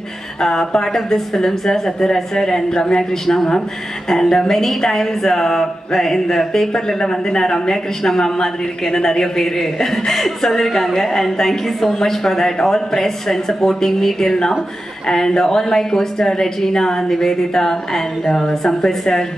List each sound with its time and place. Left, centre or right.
0.4 s speech: centre